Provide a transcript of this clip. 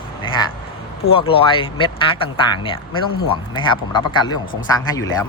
นะฮะพวกรอยเม็ดอาร์คต่างๆเนี่ยไม่ต้องห่วงนะครับผมรับประกันเรื่องของโครงสร้างให้อยู่แล้ว